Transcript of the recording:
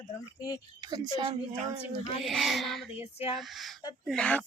ధర్మపత్ని సంతోషిని ఝాన్సీ మహాలక్ష్మీ నామధేయస్య.